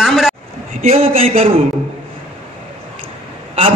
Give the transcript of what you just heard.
ગામડા એવું કંઈ કરવું. આ.